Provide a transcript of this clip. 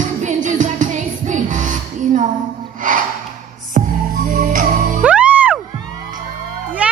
Binges, I can't speak. You know. Woo!